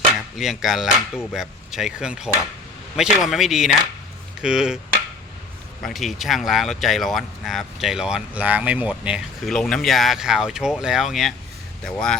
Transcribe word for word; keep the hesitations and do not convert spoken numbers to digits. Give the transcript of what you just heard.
นะครับเลี่ยงการล้างตู้แบบใช้เครื่องถอด ไม่ใช่ว่ามันไม่ดีนะ คือ บางทีช่างล้างแล้วใจร้อนนะครับ ใจร้อนล้างไม่หมดเนี่ยคือลงน้ำยาขาวโชะแล้วเงี้ยแต่ว่า